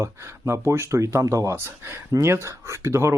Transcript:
На почту і там до вас. Нет, в Підгороднє.